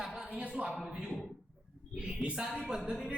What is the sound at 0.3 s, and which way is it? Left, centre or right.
Speech, right.